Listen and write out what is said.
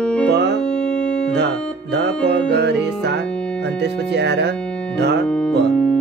प ध ध प ग रे सा, अनि त्यसपछि आएर ध प।